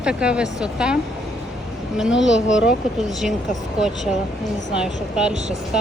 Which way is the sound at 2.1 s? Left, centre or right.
Left.